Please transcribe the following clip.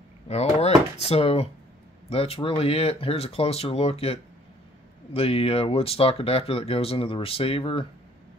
All right, so that's really it. Here's a closer look at the Woodstock adapter that goes into the receiver.